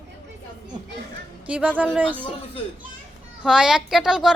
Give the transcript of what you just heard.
কি বাজার লয়েছে? হয় এক কেটাল।